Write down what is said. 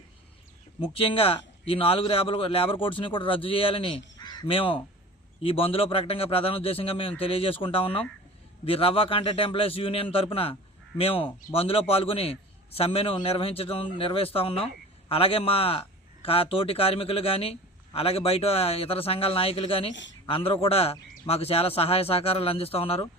ముఖ్యంగా ఈ 4 లేబర్ కోడ్స్ని కూడా రద్దు చేయాలని మేము ఈ బంద్లో ప్రకటనగా ప్రధాన ఉద్దేశంగా మేము తెలియజేసుకుంటా ఉన్నాం. The Ravva contract employees union తరపున మేము బంద్లో పాల్గొని సమ్మెను నిర్వహిస్తూ ఉన్నాం. అలాగే మా తోటి కార్మికులు కానీ, అలాగే బయట ఇతర సంఘాల నాయకులు కానీ అందరూ కూడా మాకు చాలా సహాయ సహకారాలు అందిస్తూ ఉన్నారు.